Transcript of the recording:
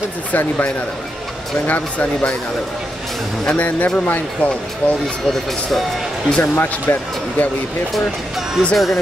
It's done, you buy another one. Something happens, it's done, you buy another one. And then never mind quality. Quality is a whole different story. These are much better. You get what you pay for. These are going to